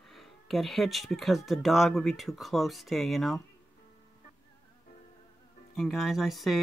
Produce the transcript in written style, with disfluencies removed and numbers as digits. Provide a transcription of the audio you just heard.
get hitched because the dog would be too close there, you know. And guys, I say